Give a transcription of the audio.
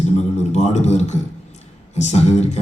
സിനിമകൾ ഒരുപാട് പേർക്ക് സഹകരിക്കാൻ.